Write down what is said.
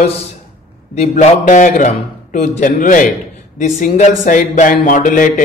The block diagram to generate the single sideband modulated